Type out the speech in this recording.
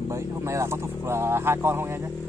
Bẫy hôm nay là có thu phục là hai con không em nhé.